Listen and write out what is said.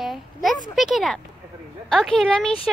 Let's pick it up. Okay, let me show.